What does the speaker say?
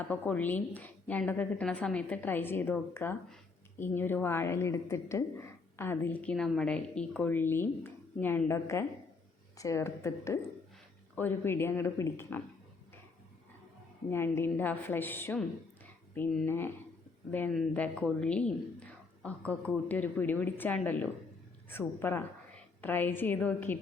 അപ്പോൾ കൊള്ളിയും ഞണ്ടൊക്കെ കിട്ടുന്ന സമയത്ത് ട്രൈ ചെയ്ത് നോക്കുക. ഇനിയൊരു വാഴയിലെടുത്തിട്ട് അതിലേക്ക് നമ്മുടെ ഈ കൊള്ളിയും ഞണ്ടൊക്കെ ചേർത്തിട്ട് ഒരു പിടി അങ്ങോട്ട് പിടിക്കണം. ഞണ്ടിന്റെ ആ ഫ്ലഷും പിന്നെ വെന്ത കൊള്ളിയും ഒക്കെ കൂട്ടി ഒരു പിടി പിടിച്ചാണ്ടല്ലോ, സൂപ്പറാ. ട്രൈ ചെയ്ത് നോക്കി.